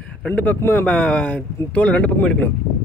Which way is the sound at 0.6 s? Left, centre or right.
Left.